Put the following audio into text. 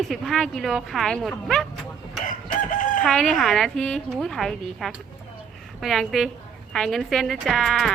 25 กิโลขายหมดแป๊บ ภายใน5 นาทีหูยขายดีค่ะ มาอย่างตีขายเงินเส้นนะจ้า